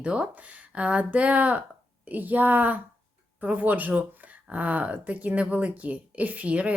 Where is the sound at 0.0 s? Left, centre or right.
Right.